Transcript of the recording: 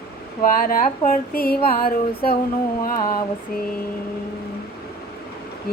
વારા ફરતી વારો સૌનો આવશે.